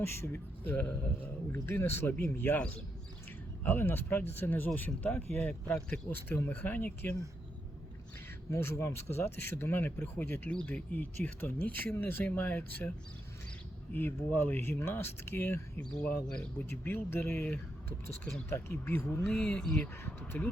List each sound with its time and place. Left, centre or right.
0.0 s speech: left
3.6 s speech: left
8.4 s speech: left
13.9 s speech: left
16.2 s speech: centre
16.6 s speech: left
19.2 s speech: centre
19.8 s speech: left